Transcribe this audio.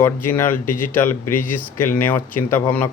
Original digital bridge scale নেওয়ার চিন্তাভাবনা।